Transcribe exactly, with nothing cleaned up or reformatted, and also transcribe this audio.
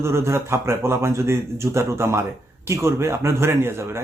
ধরে ধরে থাপড়ায়, পোলাপান যদি জুতা টুতা মারে, কি করবে? আপনার ধরে নিয়ে যাবে।